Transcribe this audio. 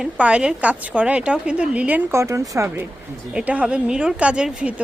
পায়েলের কাজ করা, এটাও কিন্তু linen cotton fabric. এটা হবে মিরর কাজের ভিতর।